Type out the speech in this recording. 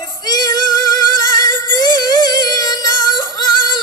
في الذين.